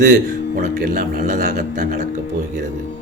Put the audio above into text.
உனக்கு எல்லாம் நல்லதாகத்தான் நடக்கப் போகிறது.